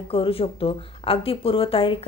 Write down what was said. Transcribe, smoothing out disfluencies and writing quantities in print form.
करू शकतो. अगदी पूर्वतयारी.